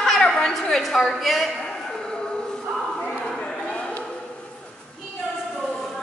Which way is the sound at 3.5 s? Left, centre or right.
Centre.